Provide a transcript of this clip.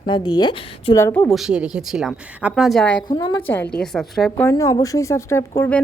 দিয়ে চুলার উপর বসিয়ে রেখেছিলাম। আপনারা যারা এখনও আমার চ্যানেলটিকে সাবস্ক্রাইব করেননি অবশ্যই সাবস্ক্রাইব করবেন।